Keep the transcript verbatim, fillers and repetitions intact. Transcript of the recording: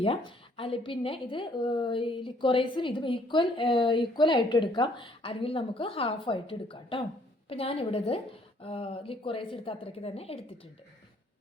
ചെയ്യാം. അല്ലെ പിന്നെ ഇത് ലിക്കോറൈസും ഇതും ഈക്വൽ ഈക്വൽ ആയിട്ട് എടുക്കാം, അല്ലെങ്കിൽ നമുക്ക് ഹാഫായിട്ട് എടുക്കാം കേട്ടോ. അപ്പോൾ ഞാനിവിടെ ഇത് ലിക്കോറൈസ് എടുത്ത അത്രയ്ക്ക് തന്നെ എടുത്തിട്ടുണ്ട്.